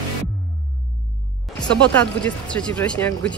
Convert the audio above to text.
Sobota, 23 września, godzina.